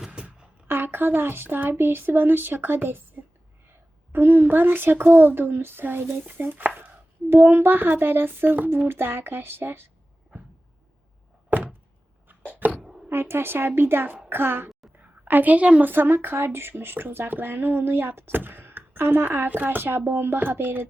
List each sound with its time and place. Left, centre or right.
0.1 s a sound: right
0.7 s speech: right
1.8 s speech: right
4.1 s speech: right
11.4 s a sound: right
13.1 s a child's voice: right
15.2 s a woman's voice: right
15.8 s speech: right